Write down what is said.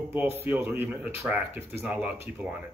Football field or even a track if there's not a lot of people on it.